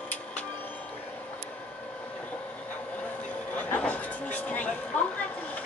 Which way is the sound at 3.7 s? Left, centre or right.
Left.